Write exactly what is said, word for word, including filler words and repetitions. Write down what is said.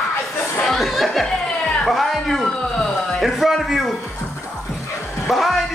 Behind you. In front of you. Behind you.